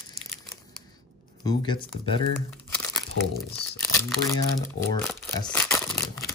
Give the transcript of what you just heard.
Who gets the better pulls, Umbreon or Eiscue?